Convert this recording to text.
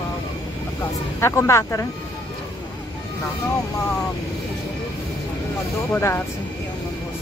A casa. A combattere? No. No, ma dopo Può darsi. Io non lo so.